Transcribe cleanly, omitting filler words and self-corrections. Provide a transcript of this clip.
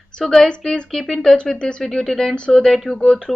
So guys, please keep in touch with this video till end so that you go through